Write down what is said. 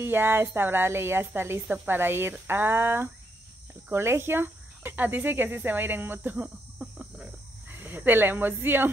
Ya está Bradley, ya está listo para ir al colegio. Ah, dice que así se va a ir en moto. De la emoción.